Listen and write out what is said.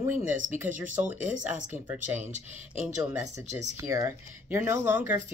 This because your soul is asking for change. Angel messages here. You're no longer